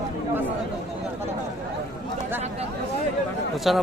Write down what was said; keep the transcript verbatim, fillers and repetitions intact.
পঁচানব্বই।